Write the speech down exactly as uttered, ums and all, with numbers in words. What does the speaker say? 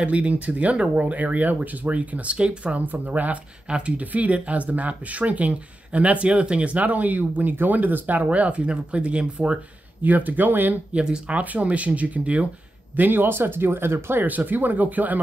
Leading to the underworld area, which is where you can escape from, from the raft after you defeat it as the map is shrinking. And that's the other thing is not only you, when you go into this battle royale, if you've never played the game before, you have to go in, you have these optional missions you can do. Then you also have to deal with other players. So if you want to go kill M